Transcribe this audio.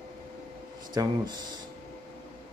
Estamos.